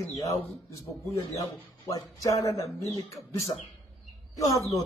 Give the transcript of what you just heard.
Ni yangu, nisipokunywa ni yangu. Wachana na mimi kabisa. You have no.